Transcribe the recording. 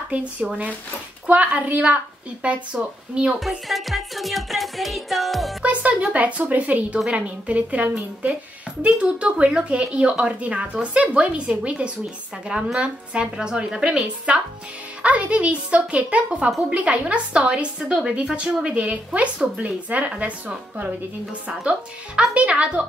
Attenzione, qua arriva il pezzo mio. Questo è il pezzo mio preferito. Questo è il mio pezzo preferito, veramente, letteralmente, di tutto quello che io ho ordinato. Se voi mi seguite su Instagram, sempre la solita premessa, avete visto che tempo fa pubblicai una stories dove vi facevo vedere questo blazer, adesso poi lo vedete indossato, abbinato.